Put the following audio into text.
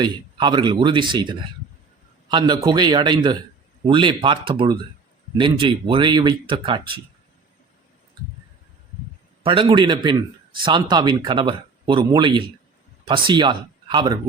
அவர்கள் உறுதி செய்தனர். அந்த குகை அடைந்து உள்ளே பார்த்தபொழுது நெஞ்சை உறைய வைத்த காட்சி. பழங்குடியின பெண் சாந்தாவின் கணவர் ஒரு மூலையில் பசியால் அவர்.